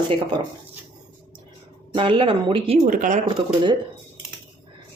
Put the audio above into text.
சேர்க்க போகிறோம். நல்லா நம்ம முடிக்கு ஒரு கலர் கொடுக்கக்கூடாது.